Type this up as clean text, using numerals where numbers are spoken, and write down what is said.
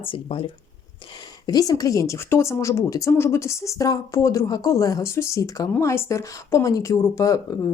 Балів. 8 клієнтів. Хто це може бути? Це може бути сестра, подруга, колега, сусідка, майстер по манікюру, по